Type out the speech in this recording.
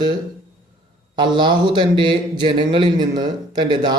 അള്ളാഹു തന്റെ ജനങ്ങളിൽ നിന്ന് തന്റെ.